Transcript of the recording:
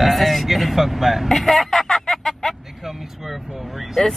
Hey, get the fuck back. They call me Swerve for a reason.